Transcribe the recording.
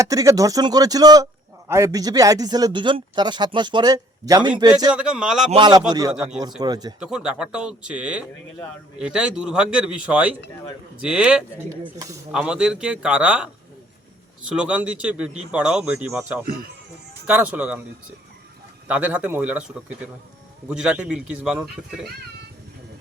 ছাত্রীকে ধর্ষণ করেছিল আর বিজেপি IT সেলের দুজন, তারা 7 মাস পরে জামিন পেয়েছে, তাদেরকে মালা মালা পরিয়ে অভ্যর্থনা জানিয়েছে। করেছে। তখন ব্যাপারটা হচ্ছে, এটাই দুর্ভাগ্যের বিষয় যে আমাদেরকে কারা স্লোগান দিচ্ছে বেটি পড়াও বেটি বাঁচাও, কারা স্লোগান দিচ্ছে? তাদের হাতে মহিলারা সুরক্ষিত নয়। গুজরাটে বিলকিস বানুর ক্ষেত্রে।